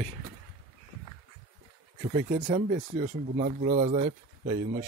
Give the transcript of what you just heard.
Köpekleri sen mi besliyorsun? Bunlar buralarda hep yayılmış.